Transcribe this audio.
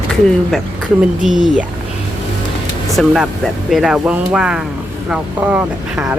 คือแบบคือมันดีอ่ะ สำหรับแบบเวลาว่างๆ เราก็แบบหา